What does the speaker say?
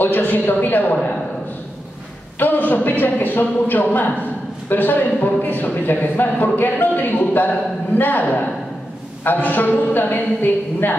800.000 abonados. Todos sospechan que son muchos más. Pero ¿saben por qué sospechan que es más? Porque al no tributar nada, absolutamente nada,